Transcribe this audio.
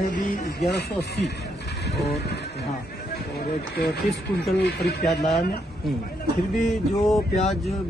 अभी 1180 और हाँ, और एक 30 क्विंटल करीब प्याज लाया मैं। फिर भी जो प्याज।